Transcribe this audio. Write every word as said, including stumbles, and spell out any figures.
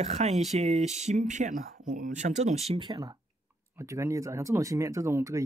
焊一些芯片呢，我像这种芯片呢，我举个例子啊，像这种芯片，这种这个。